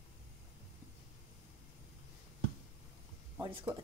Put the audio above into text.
और इसको।